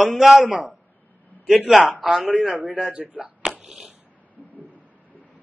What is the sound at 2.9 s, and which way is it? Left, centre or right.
Speech, right.